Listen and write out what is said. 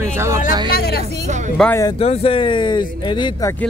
Vaya, entonces, Edith, aquí.